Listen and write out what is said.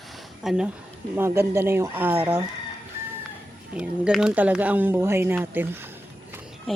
Ano, maganda na yung araw. Ayan, ganun talaga ang buhay natin.